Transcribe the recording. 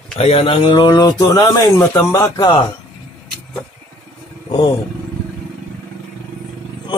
Ayan ang luluto namin, matambaka. Oh.